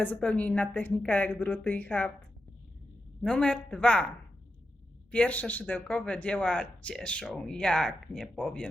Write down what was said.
Zupełnie inna technika jak druty i haft. Numer 2. Pierwsze szydełkowe dzieła cieszą, jak nie powiem.